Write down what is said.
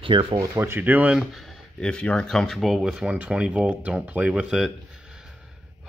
Careful with what you're doing. If you aren't comfortable with 120 volt, don't play with it.